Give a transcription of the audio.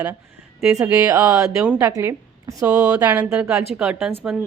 ते सगळे देऊन टाकले. सो त्यानंतर कालचे कर्टन्स पण.